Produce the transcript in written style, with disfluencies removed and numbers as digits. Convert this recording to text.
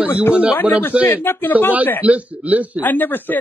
You were not. What I'm saying. Nothing about that. Listen. I never said.